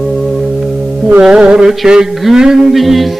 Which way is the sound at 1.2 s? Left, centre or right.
Centre.